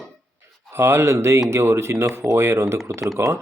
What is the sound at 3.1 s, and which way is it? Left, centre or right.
Speech, right.